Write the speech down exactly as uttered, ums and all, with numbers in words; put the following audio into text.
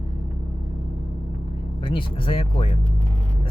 Верніше, за якою?